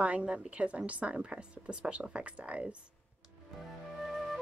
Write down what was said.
Buying them because I'm just not impressed with the special effects dyes.